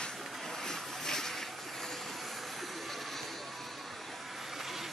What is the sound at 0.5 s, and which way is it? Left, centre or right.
Vehicle, centre.